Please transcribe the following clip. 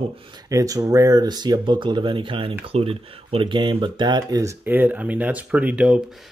It's rare to see a booklet of any kind included with a game, but that is it. I mean, that's pretty dope.